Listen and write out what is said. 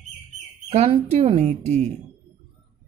Continuity.